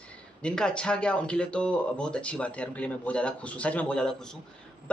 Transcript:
जिनका अच्छा गया उनके लिए तो बहुत अच्छी बात है यार, उनके लिए मैं बहुत ज़्यादा खुश हूँ, सच में बहुत ज़्यादा खुश हूँ।